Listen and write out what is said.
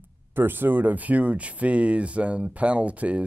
pursuit of huge fees and penalties.